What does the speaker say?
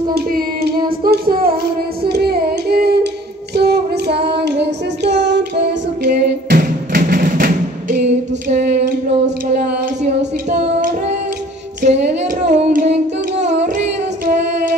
Campiñas con sangre se rieguen, sobre sangre se estampe su pie. Y tus templos, palacios y torres se derrumben con horrido.